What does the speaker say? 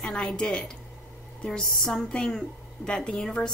And I did. There's something that the universe